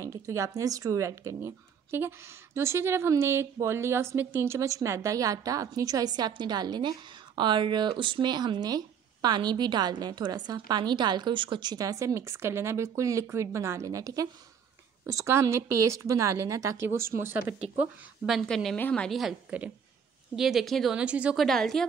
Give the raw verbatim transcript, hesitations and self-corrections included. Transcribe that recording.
तो ये आपने ज़रूर ऐड करनी है, ठीक है। दूसरी तरफ हमने एक बॉल लिया, उसमें तीन चम्मच मैदा या आटा अपनी चॉइस से आपने डाल लेना है और उसमें हमने पानी भी डालना है। थोड़ा सा पानी डालकर उसको अच्छी तरह से मिक्स कर लेना है, बिल्कुल लिक्विड बना लेना है, ठीक है। उसका हमने पेस्ट बना लेना ताकि वो समोसा पट्टी को बंद करने में हमारी हेल्प करे। ये देखिए दोनों चीज़ों को डाल दिया।